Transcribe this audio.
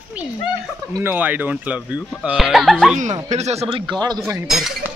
No, I don't love you. You will. सुन ना, फिर से ऐसा बोली गाड़ दूंगा यहीं पर।